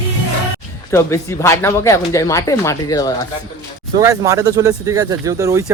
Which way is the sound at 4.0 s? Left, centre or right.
Centre.